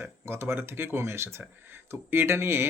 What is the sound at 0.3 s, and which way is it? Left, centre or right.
Speech, right.